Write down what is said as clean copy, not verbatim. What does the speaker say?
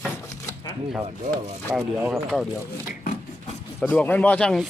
ครับ ข้าวเดียวครับ ข้าวเดียว สะดวกแม่นบ่ช่าง